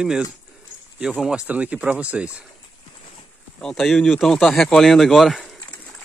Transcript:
Mesmo. E eu vou mostrando aqui para vocês. Então tá aí, o Newton tá recolhendo agora.